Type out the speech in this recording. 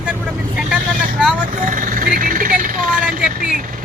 అందరూ కూడా మీరు సెంటర్లలోకి రావద్దు, మీరు ఇంటికి వెళ్ళిపోవాలని చెప్పి.